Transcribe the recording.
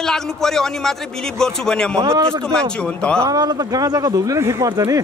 लाग्नु पर्यो अनि मात्रै बिलिभ गर्छु भने म त्यस्तो मान्छे हो नि त। बाबालाई त गाँजाको धुपले नै ठिक पर्छ नि।